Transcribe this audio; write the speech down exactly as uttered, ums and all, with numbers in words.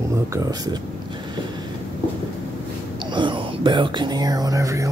Look off this little balcony or whatever you